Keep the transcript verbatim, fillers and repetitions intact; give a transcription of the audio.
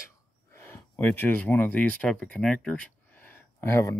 which is one of these type of connectors. I have